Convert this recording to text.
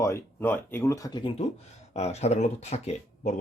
9 এগুলো থাকলে কিন্তু সাধারণত থাকে বর্গ।